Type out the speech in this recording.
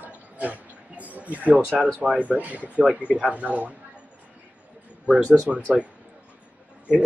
You feel satisfied, but you could feel like you could have another one. Whereas this one, it's like, it